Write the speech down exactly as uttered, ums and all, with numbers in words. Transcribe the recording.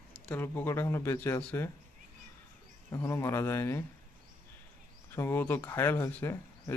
তেলাপোকাটা এখনো বেঁচে আছে, এখনো মারা যায়নি, সম্ভবত ঘায়েল হয়েছে।